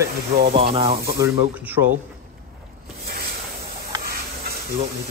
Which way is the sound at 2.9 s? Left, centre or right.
Right.